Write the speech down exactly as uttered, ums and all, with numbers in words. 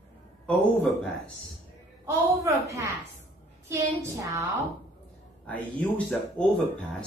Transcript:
Overpass. Overpass 天桥。 I use the overpass.